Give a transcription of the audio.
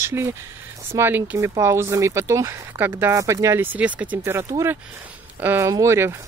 Шли с маленькими паузами. И потом, когда поднялись резко температуры, море